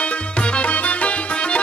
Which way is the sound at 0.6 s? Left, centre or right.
Left.